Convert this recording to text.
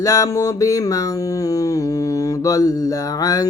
বিমান ضل عن।